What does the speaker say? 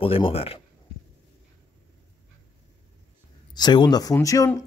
Podemos ver. Segunda función,